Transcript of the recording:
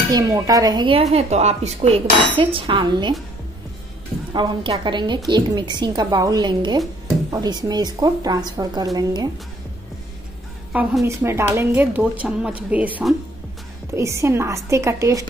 ये मोटा रह गया है तो आप इसको एक बार से छान लें। अब हम क्या करेंगे कि एक मिक्सिंग का बाउल लेंगे और इसमें इसको ट्रांसफ़र कर लेंगे। अब हम इसमें डालेंगे 2 चम्मच बेसन। तो इससे नाश्ते का टेस्ट